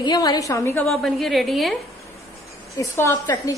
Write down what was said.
ये हमारे शामी कबाब बन के रेडी हैं। इसको आप चटनी।